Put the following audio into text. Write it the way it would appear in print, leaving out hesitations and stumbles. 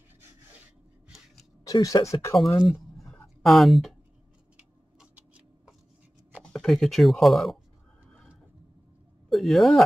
Two sets of common and a Pikachu holo. But yeah.